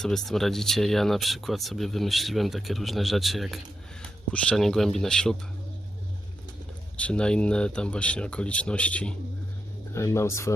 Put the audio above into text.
Sobie z tym radzicie. Ja na przykład sobie wymyśliłem takie różne rzeczy, jak puszczanie gołębi na ślub, czy na inne tam właśnie okoliczności. Mam swoją